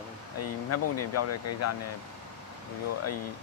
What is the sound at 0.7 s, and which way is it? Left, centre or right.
Speech, left.